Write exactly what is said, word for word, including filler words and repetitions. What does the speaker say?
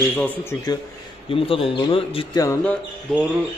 Olsun çünkü yumurta doluluğunu ciddi anlamda doğru.